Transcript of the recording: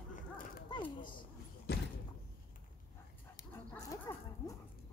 Dajesz. No dawaj, dawaj, no.